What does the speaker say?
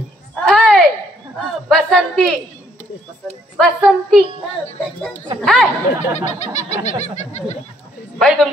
ऐ, बसंती, बसंती. ऐ. By, तुमचं.